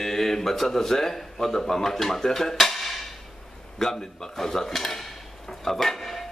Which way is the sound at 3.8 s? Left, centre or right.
Centre.